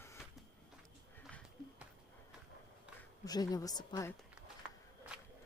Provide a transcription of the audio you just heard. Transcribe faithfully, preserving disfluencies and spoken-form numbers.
Женя высыпает.